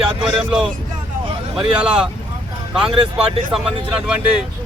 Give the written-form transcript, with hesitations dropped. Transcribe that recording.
ఆధ్వర్యంలో మరి అలా కాంగ్రెస్ పార్టీకి సంబంధించినటువంటి